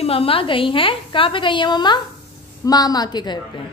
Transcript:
मम्मा गई हैं, कहाँ पे गई हैं मम्मा? मामा के घर पे।